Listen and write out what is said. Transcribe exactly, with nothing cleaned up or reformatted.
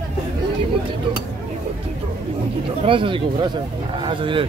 Un limoncito, limoncito, limoncito. Gracias, hijo, gracias. Gracias, mire.